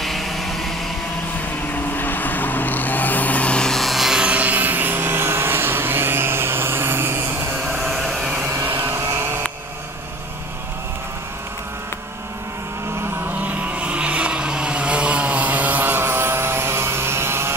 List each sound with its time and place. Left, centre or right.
0.0 s vehicle: centre
1.7 s vehicle: left
3.5 s vehicle: centre
3.8 s rub: centre
4.1 s vehicle: right
7.9 s hair dryer: centre
8.6 s vehicle: right
13.4 s vehicle: right